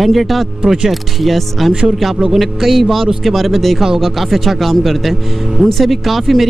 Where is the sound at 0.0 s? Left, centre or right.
Centre.